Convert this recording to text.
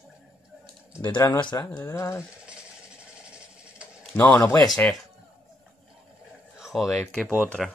Detrás nuestra, detrás. No, no puede ser. Joder, qué potra.